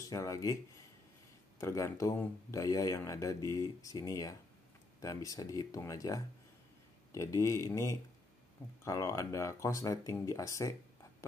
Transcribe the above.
Lagi tergantung daya yang ada di sini ya, dan bisa dihitung aja. Jadi ini kalau ada konsleting di AC.